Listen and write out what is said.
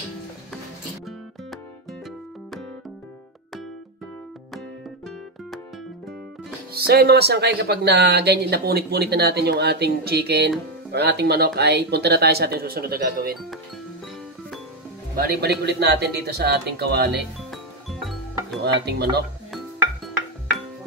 So yun mga sangkay, kapag napunit-punit na natin yung ating chicken or ating manok ay punta na tayo sa ating susunod na gagawin. Balik-balik ulit natin dito sa ating kawali yung ating manok.